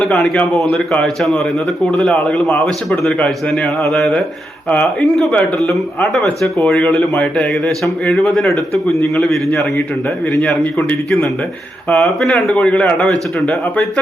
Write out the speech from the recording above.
കാണിക്കാൻ പോകുന്ന ഒരു കാഴ്ച എന്ന് പറയുന്നത് കൂടുതൽ ആളുകളും ആവശ്യപ്പെടുന്ന ഒരു കാഴ്ച തന്നെയാണ്. അതായത് ഇൻക്യുബേറ്ററിലും അടവെച്ച കോഴികളിലുമായിട്ട് ഏകദേശം 70-നടുത്ത് കുഞ്ഞുങ്ങൾ വിരിഞ്ഞിറങ്ങിക്കൊണ്ടിരിക്കുന്നുണ്ട്. പിന്നെ 2 കോഴികളെ അടവെച്ചിട്ടുണ്ട്. അപ്പോൾ